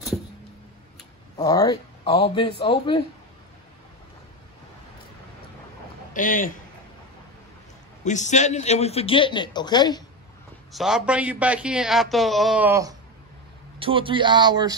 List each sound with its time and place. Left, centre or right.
1.3 s speech: centre
6.1 s a man's voice: left
8.0 s a man's voice: left
10.7 s a man's voice: centre